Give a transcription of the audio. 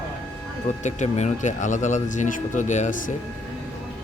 প্রত্যেকটা মেনুতে আলাদা আলাদা জিনিসপত্র দেওয়া আছে।